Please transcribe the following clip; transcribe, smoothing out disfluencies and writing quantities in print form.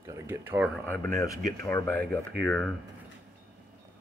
Got a guitar, Ibanez guitar bag up here.